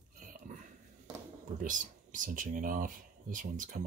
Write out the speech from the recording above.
We're just cinching it off. This one's come